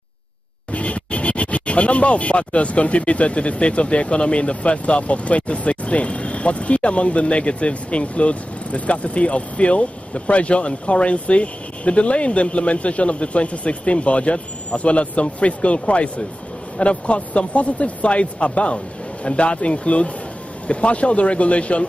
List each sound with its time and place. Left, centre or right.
0.7 s speech: left